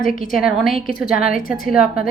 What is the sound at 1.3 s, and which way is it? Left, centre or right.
Speech, left.